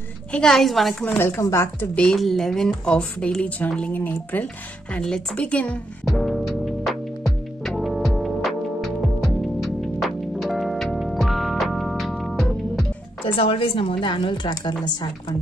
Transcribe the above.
Hey guys, vanakkam and welcome back to day 11 of daily journaling in April, and let's begin. As always, நம்ம வந்து annual ட்ராக்கரில் start.